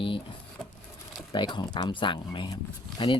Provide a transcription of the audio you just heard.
ได้ของตามสั่งไหมครับอันนี้